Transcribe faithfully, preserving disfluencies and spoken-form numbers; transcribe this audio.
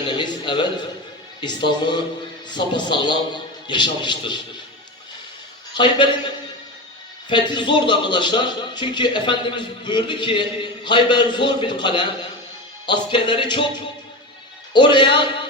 Efendimiz evet İslam'ı sapasağlam yaşamıştır. Hayber'in fethi zordu arkadaşlar. Çünkü Efendimiz buyurdu ki Hayber zor bir kale. Askerleri çok. Oraya.